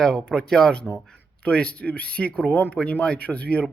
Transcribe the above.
Протяжного. Тобто всі кругом розуміють, що звір.